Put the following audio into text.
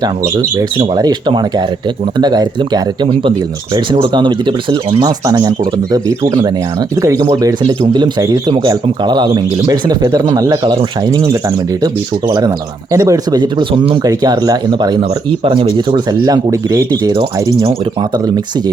ആണുള്ളത്. ബേഡ്സിന് വളരെ ഇഷ്ടമാണ് ക്യാരറ്റ്. ഗുണത്തിന്റെ കാര്യത്തിലും ക്യാരറ്റ് മുൻപന്തിയിൽ നിൽക്കും. ബേഡ്സിന് കൊടുക്കാവുന്ന വെജിറ്റബിൾസിൽ ഒന്നാം സ്ഥാനം ഞാൻ കൊടുക്കുന്നത് ബീട്രൂട്ടിന് തന്നെയാണ്. ഇത് കഴിക്കുമ്പോൾ ബേഡ്സിന്റെ ചുണ്ടിലും ശരീരത്തിലുമൊക്കെ അല്പം കളറാകുമെങ്കിലും ബേഡ്സിന്റെ ഫെദറിന് നല്ല കളറും ഷൈനിങ്ങും കിട്ടാൻ വേണ്ടിയിട്ട് ബീട്രൂട്ട് വളരെ നല്ലതാണ്. എന്റെ ബേഡ്സ് വെജിറ്റബിൾസ് ഒന്നും കഴിക്കാറില്ല എന്ന് പറയുന്നവർ ഈ പറഞ്ഞ വെജിറ്റബിൾസ് എല്ലാം കൂടി ഗ്രേറ്റ് ചെയ്തോ അരിഞ്ഞോ ഒരു പാത്രത്തിൽ മിക്സ് ചെയ്തോ.